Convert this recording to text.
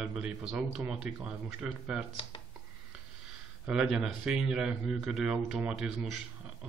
Lép az automatika, ez most 5 perc. Legyen-e fényre működő automatizmus?